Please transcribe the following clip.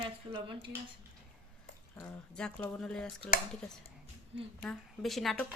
আজকে লবণ ঠিক আছে। যাক, লবণ হলে আজকে লবণ ঠিক আছে। না বেশি নাটক।